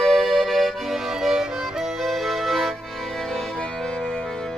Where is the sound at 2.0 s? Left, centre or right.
Centre.